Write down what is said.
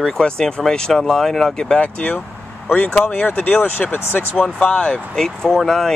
Request the information online and I'll get back to you. Or you can call me here at the dealership at 615-849.